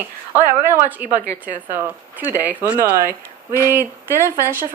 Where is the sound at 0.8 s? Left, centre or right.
Right.